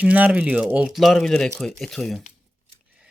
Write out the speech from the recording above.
Kimler biliyor? Oldlar bilir Eto'yu.